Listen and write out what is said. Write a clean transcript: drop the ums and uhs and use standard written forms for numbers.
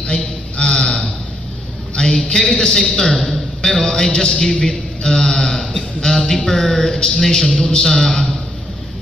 I carry the same term, pero I just give it a deeper explanation dun sa.